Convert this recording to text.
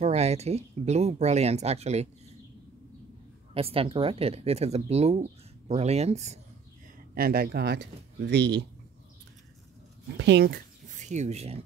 Variety, Blue Brilliance, actually. I stand corrected. It is a Blue Brilliance, and I got the Pink Fusion.